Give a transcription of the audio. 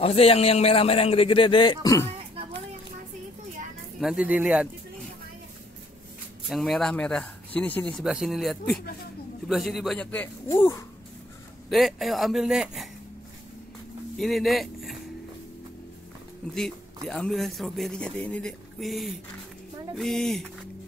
Awas deh yang merah-merah yang gede-gede, Dek. Nggak boleh yang masih itu ya nanti. Nanti dilihat. Yang merah-merah. Sini sini sebelah sini lihat. Wih, sebelah sini banyak, Dek. Dek, ayo ambil, Dek. Ini, Dek. Nanti diambil stroberinya, Dek, ini, Dek. Wih. Wih.